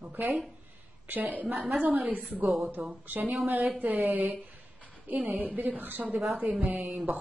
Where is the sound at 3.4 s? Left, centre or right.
Right.